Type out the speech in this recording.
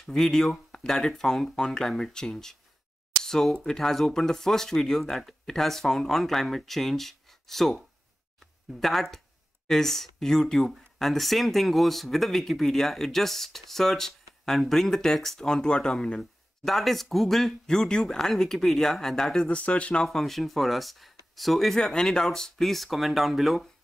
video that it found on climate change. So it has opened the first video that it has found on climate change. So that is YouTube. And the same thing goes with the Wikipedia. It just search and bring the text onto our terminal. That is Google, YouTube and Wikipedia, and that is the search now function for us. So if you have any doubts, please comment down below.